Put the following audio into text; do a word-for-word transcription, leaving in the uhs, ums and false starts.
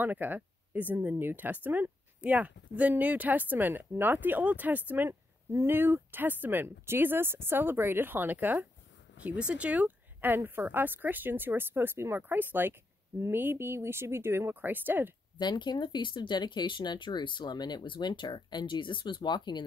Hanukkah is in the New Testament? Yeah, the New Testament, not the Old Testament, New Testament. Jesus celebrated Hanukkah. He was a Jew, and for us Christians who are supposed to be more Christ-like, maybe we should be doing what Christ did. Then came the Feast of Dedication at Jerusalem, and it was winter, and Jesus was walking in